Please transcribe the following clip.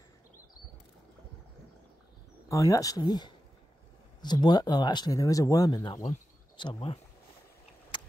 I actually, there's a worm. Oh, actually, there is a worm in that one somewhere.